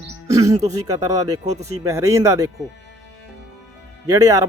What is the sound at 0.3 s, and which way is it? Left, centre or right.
Speech, centre.